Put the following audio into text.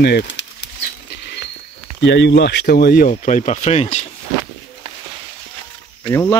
Boneco. E aí o lastão aí, ó, pra ir pra frente. Aí é um